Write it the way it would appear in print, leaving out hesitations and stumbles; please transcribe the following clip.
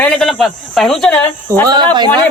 એટલે તને પહેણું છે ને આ તને પાણી.